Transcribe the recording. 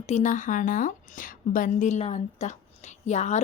ಕಂತಿನ ಹಣ ಬಂದಿಲ್ಲ ಅಂತ. ಯಾರು.